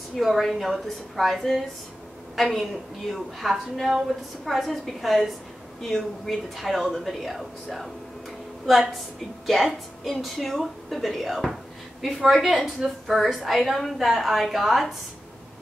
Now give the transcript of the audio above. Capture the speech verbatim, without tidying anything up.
You already know what the surprise is. I mean, you have to know what the surprise is because you read the title of the video. So let's get into the video. Before I get into the first item that I got,